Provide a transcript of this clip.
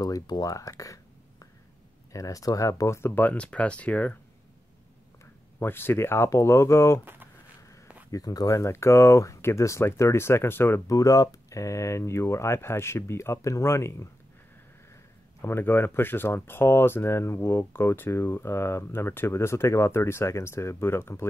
Really black. And I still have both the buttons pressed here. Once you see the Apple logo, you can go ahead and let go. Give this like 30 seconds or so to boot up, and your iPad should be up and running. I'm going to go ahead and push this on pause, and then we'll go to number two, but this will take about 30 seconds to boot up completely.